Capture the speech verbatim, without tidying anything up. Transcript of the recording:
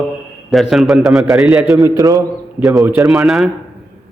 દર્શન પણ તમે કરી લેજો મિત્રો, જે બહુચરમાના.